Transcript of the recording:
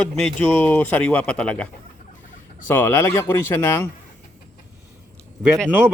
Medyo sariwa pa talaga. So, lalagyan ko rin siya ng Vetno.